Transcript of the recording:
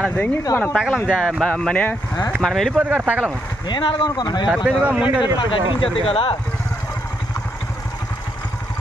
మనం దెంగి మనం తగలం మనే మనం వెళ్ళిపోతే కూడా తగలము. నేను అలాగ అనుకున్నాను. తప్పించుకో ముందు. కదా.